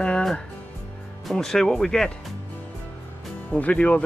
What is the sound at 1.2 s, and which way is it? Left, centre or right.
Speech, centre.